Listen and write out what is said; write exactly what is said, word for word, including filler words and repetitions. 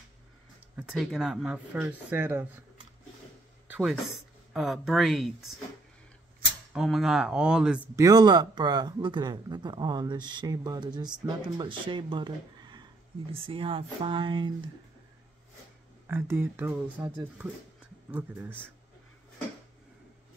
I'm taking out my first set of twists, uh, braids. Oh my God, all this build up, bruh. Look at that. Look at all this shea butter. Just nothing but shea butter. You can see how fine I did those. I just put, look at this.